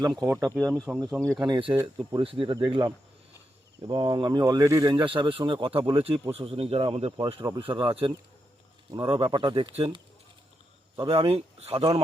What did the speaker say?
খবরটা পেয়ে আমি সঙ্গে সঙ্গে এখানে এসে তো পরিস্থিতিটা দেখলাম এবং আমি অলরেডি রেঞ্জার সাহেবের সঙ্গে কথা বলেছি। প্রশাসনিক যারা আমাদের ফরেস্টের অফিসাররা আছেন ওনারাও ব্যাপারটা দেখছেন। তবে আমি সাধারণ